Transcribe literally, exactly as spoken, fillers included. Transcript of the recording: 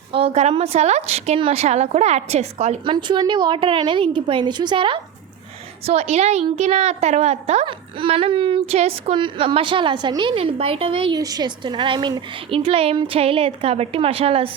Garam masala, chicken masala కూడా add చేసుకోవాలి. మనం చూడండి, వాటర్ అనేది ఇంకిపోయింది చూసారా. సో ఇలా ఇంకిన తర్వాత మనం చేసుకున్న మసాలాస్ అన్నీ నేను బయటవే యూజ్ చేస్తున్నాను. I mean ఇంట్లో ఏం చేయలేదు కాబట్టి మసాలాస్.